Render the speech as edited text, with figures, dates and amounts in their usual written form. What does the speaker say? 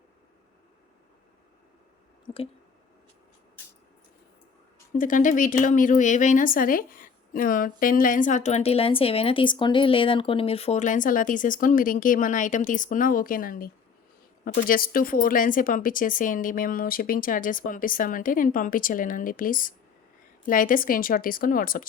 Okay, ఎందుకంటే వీటిలో మీరు ఏవైనా సరే 10 lines are 20 lines ఏవైనా తీసుకోండి. లేదనుకోండి, మీరు 4 లైన్స్ అలా తీసేసుకొని మీరు ఇంకేమైనా ఐటెం తీసుకున్నా ఓకేనండి. మాకు జస్ట్ 4 లైన్సే పంపించేసేయండి, మేము షిప్పింగ్ ఛార్జెస్ పంపిస్తామంటే నేను పంపించలేనండి. ప్లీజ్ ఇలా అయితే స్క్రీన్ షాట్ తీసుకొని వాట్సాప్.